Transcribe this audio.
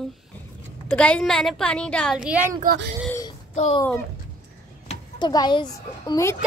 तो गाइस मैंने पानी डाल दिया इनको। तो गाइस उम्मीद।